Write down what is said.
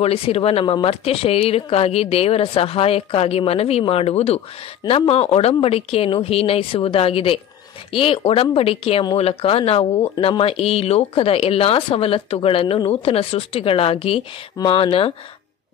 ಗೊಳಿಸಿರುವ ನಮ್ಮ ಮರ್ತ್ಯ ಶರೀರಕ್ಕಾಗಿ ದೇವರ ಸಹಾಯಕ್ಕಾಗಿ ಮನವಿ ಮಾಡುವುದು ನಮ್ಮ ಒಡಂಬಡಿಕೆಯನ್ನು ಹೀನೈಸುವುದಾಗಿದೆ. ಈ ಒಡಂಬಡಿಕೆಯ ಮೂಲಕ ನಾವು ನಮ್ಮ ಈ ಲೋಕದ ಎಲ್ಲಾ ಸವಲತ್ತುಗಳನ್ನು ನೂತನ ಸೃಷ್ಟಿಗಳಾಗಿ ಮಾನ.